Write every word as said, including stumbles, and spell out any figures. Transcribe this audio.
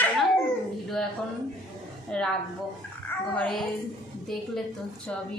না, ভিডিও এখন রাখবো। ঘরে দেখলে তো সবই।